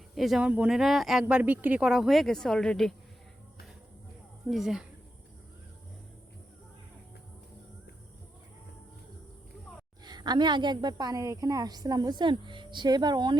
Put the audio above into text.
এই যে আমার বোনেরা একবার বিক্রি করা হয়ে গেছে অলরেডি। এই যে আমি আগে একবার পানের এখানে আসছিলাম বুঝছেন, সেবার অনেক।